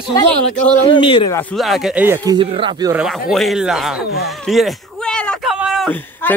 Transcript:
Mire la sudada que ella aquí rápido rebajuela. Mire. ¡Huela, camarón!